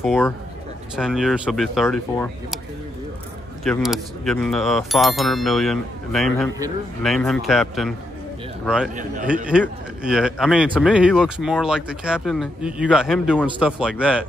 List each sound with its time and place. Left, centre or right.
0.0 s speech: centre
3.6 s speech: centre
8.9 s a man's voice: right
9.5 s speech: centre